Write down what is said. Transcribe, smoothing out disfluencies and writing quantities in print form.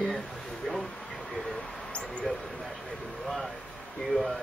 Of your own computer and you go to the matchmaking UI, you